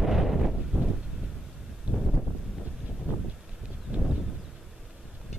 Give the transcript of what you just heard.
(no speech)